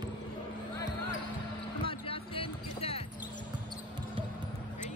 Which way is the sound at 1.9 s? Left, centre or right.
Centre.